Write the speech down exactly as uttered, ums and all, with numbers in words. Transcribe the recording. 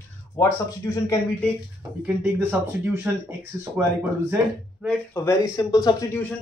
What substitution can we take? We can take the substitution x square equal to z, right? A very simple substitution.